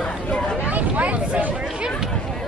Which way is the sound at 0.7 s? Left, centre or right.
Right.